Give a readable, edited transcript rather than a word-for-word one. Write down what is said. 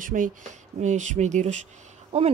باش ما يديروش. ومن.